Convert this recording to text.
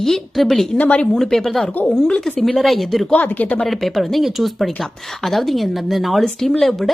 EE, EEE இந்த மாதிரி 3 paper தான் இருக்கும். உங்களுக்கு சிமிலரா எது இருக்கோ அதுக்கேற்ற மாதிரி பேப்பர் வந்து நீங்க சூஸ் பண்ணிக்கலாம். அதாவது நீங்க இந்த 4 ஸ்ட்ரீம்ல விட.